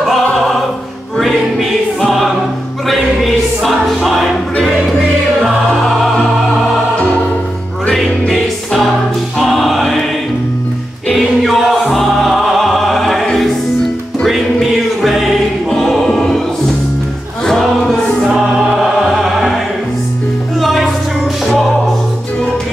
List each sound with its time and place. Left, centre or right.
1.1 s music: centre
3.6 s music: centre
5.4 s music: centre
7.0 s music: left
7.9 s music: centre
11.1 s music: centre
15.0 s music: centre
15.7 s choir: centre
17.5 s choir: centre
18.3 s music: centre
20.6 s music: centre